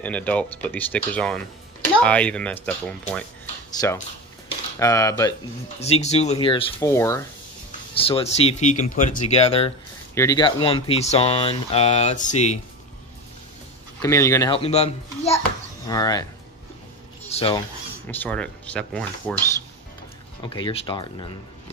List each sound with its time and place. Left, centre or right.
0.0 s speech: centre
4.5 s speech: centre
14.0 s speech: centre
17.3 s speech: centre
18.0 s speech: centre
20.4 s speech: centre